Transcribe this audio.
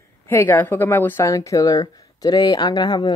Hey guys, welcome back with Silent Killer. Today I'm gonna have a